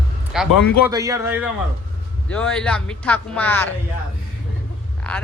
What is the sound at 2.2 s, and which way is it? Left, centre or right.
Speech, centre.